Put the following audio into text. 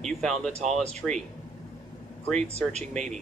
You found the tallest tree. Great searching, matey.